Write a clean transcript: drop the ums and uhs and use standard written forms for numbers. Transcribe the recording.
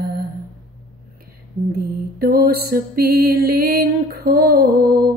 Dito sa piling ko.